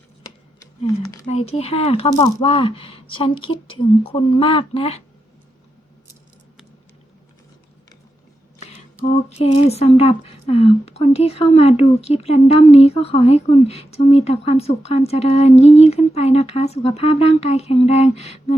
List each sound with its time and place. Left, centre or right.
1.3 s a woman's voice: left
9.3 s a woman's voice: left